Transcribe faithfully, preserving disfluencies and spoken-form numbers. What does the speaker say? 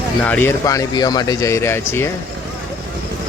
નાળિયેર પાણી પીવા માટે જઈ રહ્યા છીએ.